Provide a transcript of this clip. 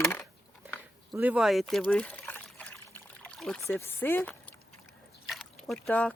Вливаєте ви оце все отак.